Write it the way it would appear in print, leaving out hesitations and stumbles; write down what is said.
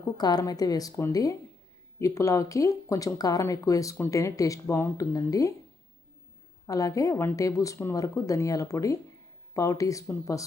కారం అయితే వేసుకోండి. ఈ పులావ్కి కొంచెం కారం ఎక్కువ వేసుకుంటేనే టేస్ట్ బాగుంటుందండి. అలాగే 1 టేబుల్ స్పూన్ వరకు ధనియాల పొడి, పావు టీ స్పూన్ పసుపు.